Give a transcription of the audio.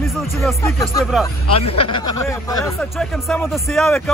Mislio da će da nas slikaš te, brat. A ne. Ne, pa ja sad čekam samo da se jave kao.